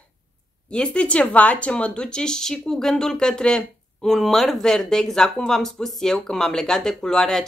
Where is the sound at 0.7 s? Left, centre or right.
Left.